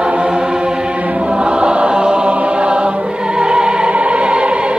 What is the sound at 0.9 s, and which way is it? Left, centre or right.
Choir, right.